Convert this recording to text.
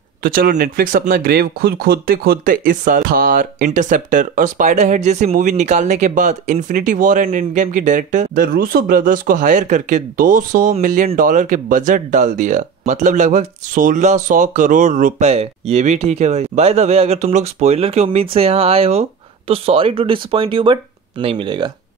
तो चलो नेटफ्लिक्स अपना ग्रेव खुद खोदते खोदते इस साल थार, इंटरसेप्टर और स्पाइडर हेड जैसी मूवी निकालने के बाद infinity war and Endgame की director the Russo brothers को हायर करके 200 मिलियन डॉलर के बजट डाल दिया, मतलब लगभग 1600 करोड़ रुपए। ये भी ठीक है भाई। By the way, अगर तुम लोग स्पॉइलर की उम्मीद से यहाँ आए हो तो sorry to disappoint you, but नहीं मिलेगा।